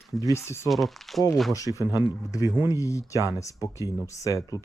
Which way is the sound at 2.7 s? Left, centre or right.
Left.